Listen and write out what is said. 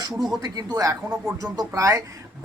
শুরু হতে কিন্তু এখনো পর্যন্ত প্রায়